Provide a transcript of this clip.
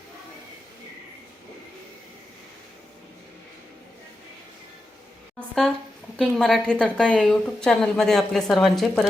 नमस्कार, कुकिंग मराठी तडका या यूट्यूब चॅनलमध्ये आपले सर्वांचे परत.